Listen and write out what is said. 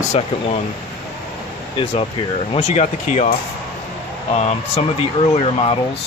The second one is up here. And once you got the key off, some of the earlier models